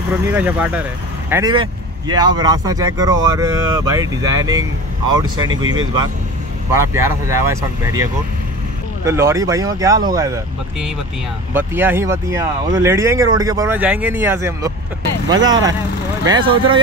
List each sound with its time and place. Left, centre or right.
0.4 s speech: centre